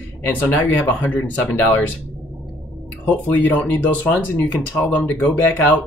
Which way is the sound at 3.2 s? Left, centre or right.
Left.